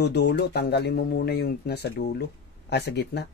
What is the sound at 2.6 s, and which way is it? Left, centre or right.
Speech, left.